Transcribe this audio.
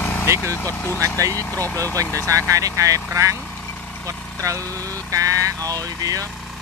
នេះគឺគាត់ពូនអាចដីគ្របលើវិញដោយសារខែនេះខែប្រាំងគាត់ត្រូវការឲ្យវា។